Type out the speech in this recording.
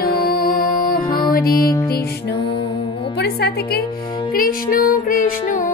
হরে কৃষ্ণ, উপরে সা থেকে কৃষ্ণ কৃষ্ণ।